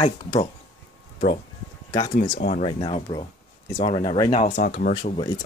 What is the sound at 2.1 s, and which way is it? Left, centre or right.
Speech, left.